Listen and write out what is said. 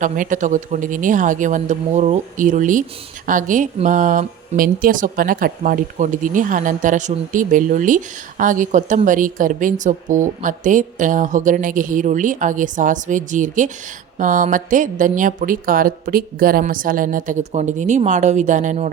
Tomato ತೆಗೆದುಕೊಂಡಿದ್ದೀನಿ. ಹಾಗೆ ಒಂದು 3 ಈರುಳ್ಳಿ, ಹಾಗೆ ಮೆಂತ್ಯ ಸೊಪ್ಪನ್ನು ಕಟ್ ಮಾಡಿಟ್ಕೊಂಡಿದ್ದೀನಿ. ಆನಂತರ ಶುಂಠಿ, ಬೆಳ್ಳುಳ್ಳಿ, ಹಾಗೆ ಕೊತ್ತಂಬರಿ, ಕರ್ಬೇವಿನ ಸೊಪ್ಪು, ಮತ್ತು ಒಗ್ಗರಣೆಗೆ ಈರುಳ್ಳಿ, ಹಾಗೆ ಸಾಸಿವೆ, ಜೀರಿಗೆ, ಮತ್ತು ಧನಿಯಾ ಪುಡಿ, ಖಾರದ ಪುಡಿ, ಗರಂ ಮಸಾಲೆಯನ್ನು ತೆಗೆದುಕೊಂಡಿದ್ದೀನಿ. ಮಾಡೋ ವಿಧಾನ ನೋಡೋಣ.